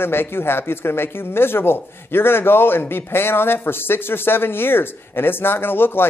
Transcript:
To make you happy. It's going to make you miserable. You're going to go and be paying on that for 6 or 7 years, and it's not going to look like